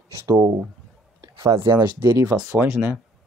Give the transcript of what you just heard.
Estou fazendo as derivações, né?